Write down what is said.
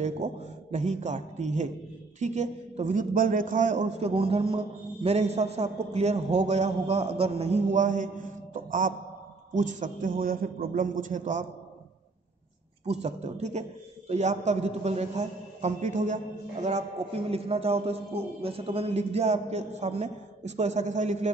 को नहीं काटती है। ठीक है, तो विद्युत बल रेखा है और उसके गुणधर्म मेरे हिसाब से आपको क्लियर हो गया होगा। अगर नहीं हुआ है तो आप पूछ सकते हो, या फिर प्रॉब्लम कुछ है तो आप पूछ सकते हो। ठीक है, तो ये आपका विद्युत बल रेखा है कंप्लीट हो गया। अगर आप कॉपी में लिखना चाहो तो इसको, वैसे तो मैंने लिख दिया आपके सामने, इसको ऐसा कैसा ही लिख ले।